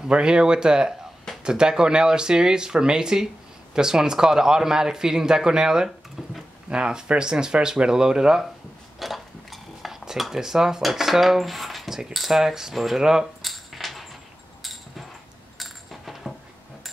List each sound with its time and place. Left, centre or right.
0.1 s a man's voice: right
9.0 s cutlery: centre
10.8 s a man's voice: centre
13.4 s a sound: centre
15.5 s coin: centre